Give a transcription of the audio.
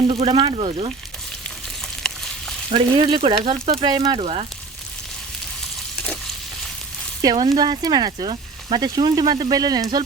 ಕೂಡ ಮಾಡ್ಬೋದು. ನೋಡಿ, ಈರುಳ್ಳಿ ಕೂಡ ಸ್ವಲ್ಪ ಫ್ರೈ ಮಾಡುವ. ಒಂದು ಹಸಿಮೆಣಸು ಮತ್ತು ಶುಂಠಿ ಮತ್ತು ಬೆಳ್ಳುಳ್ಳಿಯನ್ನು ಸ್ವಲ್ಪ.